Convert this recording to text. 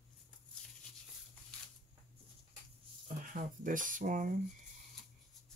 I have this one.